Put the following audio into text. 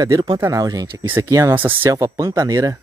Verdadeiro Pantanal, gente. Isso aqui é a nossa selva pantaneira.